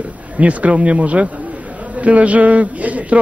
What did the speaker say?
Nieskromnie może. Tyle, że